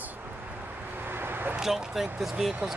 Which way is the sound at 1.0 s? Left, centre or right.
Right.